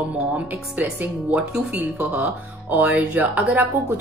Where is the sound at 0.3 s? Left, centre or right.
Right.